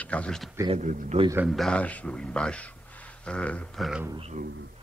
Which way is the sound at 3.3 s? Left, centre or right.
Left.